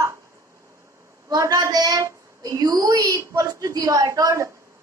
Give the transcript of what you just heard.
What are they? U equals to 0, I told.